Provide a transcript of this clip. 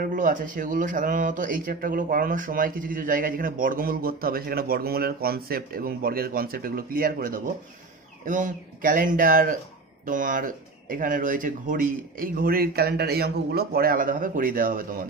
চ্যাপ্টারগুলো আছে সেগুলো সাধারণত এই চ্যাপ্টারগুলো করানোর সময় কিছু কিছু জায়গায় যেখানে বর্গমূল করতে হবে সেখানে বর্গমূলের কনসেপ্ট এবং বর্গের কনসেপ্ট এগুলো ক্লিয়ার করে দেবো। এবং ক্যালেন্ডার, তোমার এখানে রয়েছে ঘড়ি, এই ঘড়ির ক্যালেন্ডার, এই অঙ্কগুলো পরে আলাদাভাবে করিয়ে দেওয়া হবে তোমাদের।